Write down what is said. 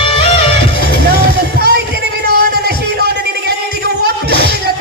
ನಾನು ಸಾಯ್ತೇನೆ ವಿನಾ ನನ್ನ ಶೀಲವನ್ನು ನಿನಗೆ ಎಂದಿಗೂ ಒಪ್ಪಿಸುವುದಿಲ್ಲ.